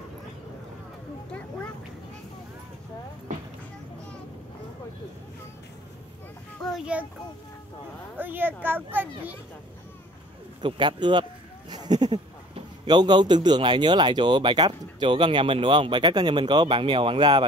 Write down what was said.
Cục cát ướt. Gấu gấu tưởng tượng lại, nhớ lại chỗ bãi cát chỗ gần nhà mình đúng không? Bãi cát gần nhà mình có bạn mèo bạn ra.